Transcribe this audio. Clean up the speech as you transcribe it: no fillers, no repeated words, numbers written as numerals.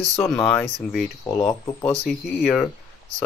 It's so nice and beautiful octopus here. So.